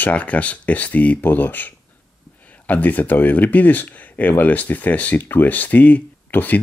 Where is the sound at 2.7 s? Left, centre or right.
Left.